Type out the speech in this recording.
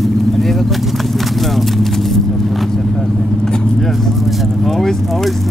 Have you ever caught this before? No. So it's a first then. Yes. Always have a first. Always, always.